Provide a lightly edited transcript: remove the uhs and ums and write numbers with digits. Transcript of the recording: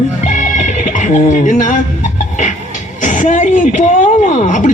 என்ன? சரி போவோம். அப்படி.